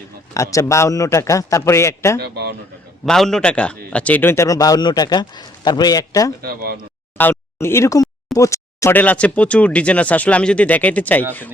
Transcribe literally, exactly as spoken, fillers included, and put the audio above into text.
আচ্ছা, বাউন্ন টাকা। তারপরে এই একটা। এটা বাউন্ন টাকা। বাউন্ন টাকা। আচ্ছা, এটা নিতে পারবেন বাউন্ন টাকা। তারপরে এই একটা। এটা বাউন্ন। এরকম প্রচুর মডেল আছে, প্রচুর ডিজাইন আছে। আসলে আমি যদি দেখাইতে চাই।